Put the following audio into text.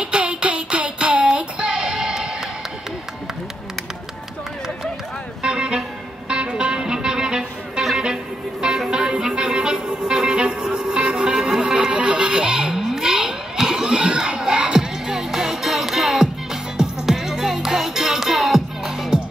K K K K.